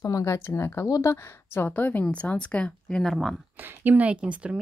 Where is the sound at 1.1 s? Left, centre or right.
Left; by 3.0 s centre.